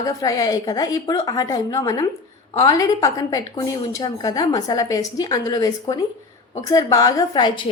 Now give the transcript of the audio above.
బాగా ఫ్రై అయ్యాయి కదా. ఇప్పుడు ఆ టైంలో మనం ఆల్రెడీ పక్కన పెట్టుకుని ఉంచాం కదా మసాలా పేస్ట్ని, అందులో వేసుకొని ఒకసారి బాగా ఫ్రై.